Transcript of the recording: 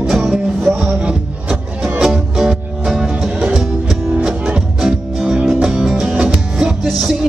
Coming from. Fuck the scene.